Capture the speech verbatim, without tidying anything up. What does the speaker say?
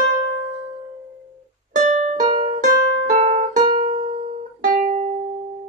(no speech)